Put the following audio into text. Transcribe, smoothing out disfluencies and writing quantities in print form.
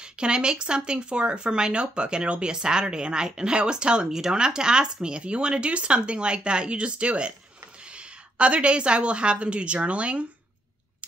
Can I make something for my notebook? And it'll be a Saturday. And I always tell them, you don't have to ask me. If you want to do something like that, you just do it. Other days I will have them do journaling.